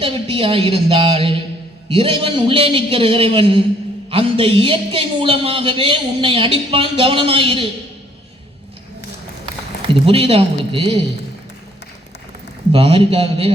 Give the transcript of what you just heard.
விட்டியா இருந்தால் இறைவன் உள்ளே நிற்கிற இறைவன் அந்த இயற்கை மூலமாகவே உன்னை அடிப்பான், கவனமாயிரு. இது புரியுதா உங்களுக்கு? இப்போ அமெரிக்காவிலே